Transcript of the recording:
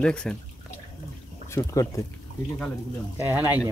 দেখছেন শুট করতে। হ্যাঁ।